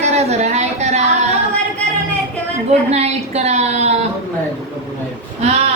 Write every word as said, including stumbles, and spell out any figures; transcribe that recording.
करा जरा, हाय करा. गुड नाईट करा. Good night, good night. हा.